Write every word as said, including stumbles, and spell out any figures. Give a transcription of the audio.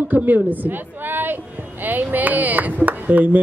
Community. That's right. Amen. Amen.